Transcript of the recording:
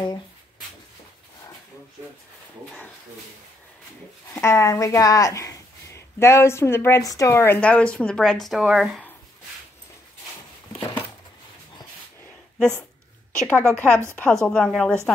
And we got those from the bread store and those from the bread store. This Chicago Cubs puzzle that I'm going to list on.